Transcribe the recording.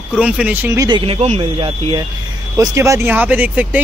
Chrome finishing भी देखने को मिल जाती है। उसके बाद यहाँ पे देख सकते हैं।